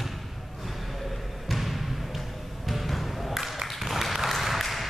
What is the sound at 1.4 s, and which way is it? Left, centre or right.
Basketball bounce, centre.